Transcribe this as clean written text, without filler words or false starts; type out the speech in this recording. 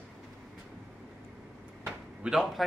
We don't play.